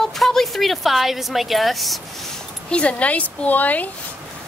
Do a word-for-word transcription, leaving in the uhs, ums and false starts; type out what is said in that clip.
Probably three to five is my guess. He's a nice boy.